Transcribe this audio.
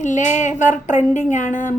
Ever trending ആണ്.